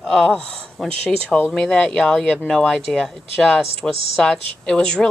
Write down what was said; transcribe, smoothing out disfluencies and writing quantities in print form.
Oh, when she told me that, y'all, you have no idea. It just was such, it was really